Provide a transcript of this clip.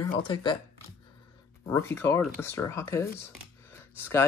I'll take that. Rookie card of Mr. Jaquez. Sky.